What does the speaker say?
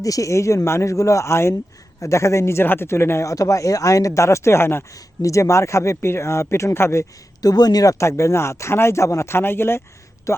দেশে এই যে মানুষগুলো আইন দেখা যায় নিজের হাতে তুলে নেয়, অথবা এই আইনের দ্বারস্থই হয় না, নিজে মার খাবে, পেটন খাবে, তবুও নীরব থাকবে না, থানায় যাব না, থানায় গেলে তো।